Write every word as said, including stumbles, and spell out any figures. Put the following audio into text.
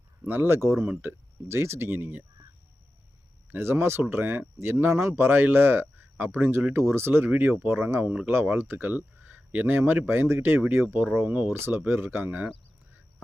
நல்ல கவர்மெண்ட்டு, ஜெயிச்சிட்டிங்க நீங்கள். நிஜமாக சொல்கிறேன், என்னானாலும் பரவாயில்ல அப்படின்னு சொல்லிட்டு ஒரு சிலர் வீடியோ போடுறாங்க, அவங்களுக்கெல்லாம் வாழ்த்துக்கள். என்னைய மாதிரி பயந்துக்கிட்டே வீடியோ போடுறவங்க ஒரு சில பேர் இருக்காங்க.